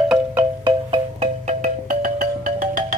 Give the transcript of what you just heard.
(no speech)